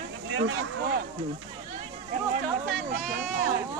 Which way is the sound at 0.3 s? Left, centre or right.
Right.